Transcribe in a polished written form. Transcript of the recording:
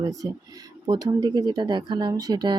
করেছে। প্রথম দিকে যেটা দেখালাম সেটা।